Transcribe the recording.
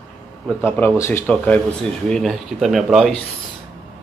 Vou botar pra vocês tocar e vocês verem, né? Aqui tá minha Bros.